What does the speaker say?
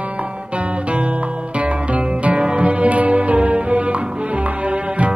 (no speech)